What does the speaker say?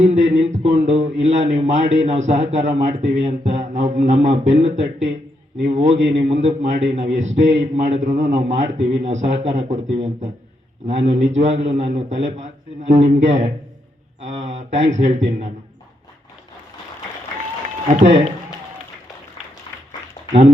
ಹಿಂದೆ ನಿಂತ್ಕೊಂಡು, ಇಲ್ಲ ನೀವು ಮಾಡಿ, ನಾವು ಸಹಕಾರ ಮಾಡ್ತೀವಿ ಅಂತ ನಾವು ನಮ್ಮ ಬೆನ್ನು ತಟ್ಟಿ, ನೀವು ಹೋಗಿ, ನೀವು ಮುಂದಕ್ಕೆ ಮಾಡಿ, ನಾವು ಎಷ್ಟೇ ಇದು ಮಾಡಿದ್ರು ನಾವು ಮಾಡ್ತೀವಿ, ನಾವು ಸಹಕಾರ ಕೊಡ್ತೀವಿ ಅಂತ. ನಾನು ನಿಜವಾಗ್ಲೂ ನಾನು ತಲೆ ಬಾಗಿಸಿ ನಾನು ನಿಮಗೆ thanks ಹೇಳ್ತೀನಿ ನಾನು. ಮತ್ತೆ ನಾನು.